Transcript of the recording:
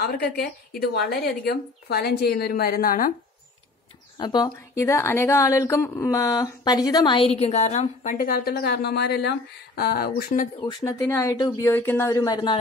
അവർക്കൊക്കെ ഇത് വളരെയധികം ഫലം ചെയ്യുന്ന ഒരു മരുന്നാണ്. അപ്പോൾ ഇത് അനേകം ആളുകൾക്കും പരിചിതമായിരിക്കും. കാരണം പണ്ട് കാലത്തുള്ള കാരണവന്മാരെല്ലാം ഉഷ്ണത്തിനായിട്ട് ഉപയോഗിക്കുന്ന ഒരു മരുന്നാണ്.